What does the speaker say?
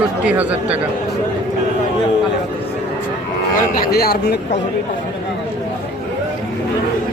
60,000 টাকা। আর।